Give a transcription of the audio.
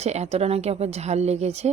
এতটা নাকি ওকে ঝাল লেগেছে।